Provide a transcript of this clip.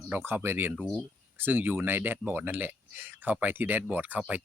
เราเข้าไปเรียนรู้ ซึ่งอยู่ใน dashboard นั่นแหละ เข้าไปที่ dashboard เข้าไป